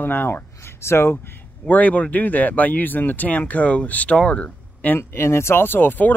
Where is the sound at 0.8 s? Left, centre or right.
Left.